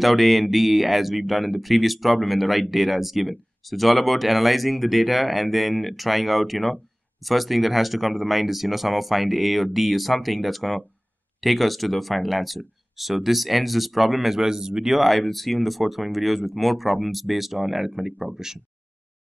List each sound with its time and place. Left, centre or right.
0.0 s speech: centre